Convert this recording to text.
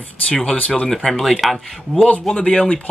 To Huddersfield in the Premier League and was one of the only